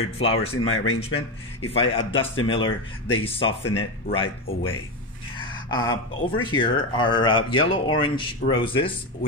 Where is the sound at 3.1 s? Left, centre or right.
Centre.